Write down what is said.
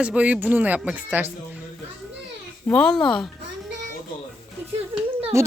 Boyayı bununla yapmak istersin. Valla. Anne. O da olabilir. Bu